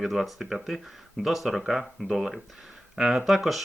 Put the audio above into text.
Від 25 до 40 доларів. Також.